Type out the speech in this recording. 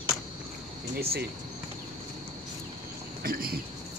Pinisi.